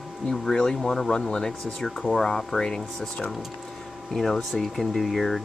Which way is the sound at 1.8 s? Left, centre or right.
Centre.